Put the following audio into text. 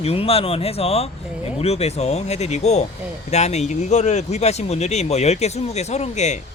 6만원 해서 네. 무료 배송 해드리고 네. 그 다음에 이거를 구입하신 분들이 뭐 10개, 20개, 30개.